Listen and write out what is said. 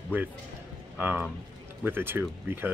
with the tube, because.